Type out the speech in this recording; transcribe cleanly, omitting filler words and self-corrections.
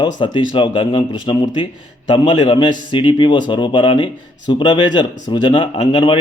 Satish Rao, Gangam Krishnamurthy, Tammali Ramesh, CDPO Swarooparani, supervisor Srujana, anganwadi.